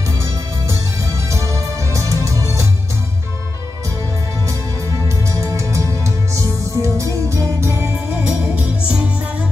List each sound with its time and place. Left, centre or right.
1.3 s music: right
5.0 s music: right
8.1 s music: centre